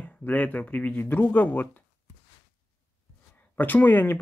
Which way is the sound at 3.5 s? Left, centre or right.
Left.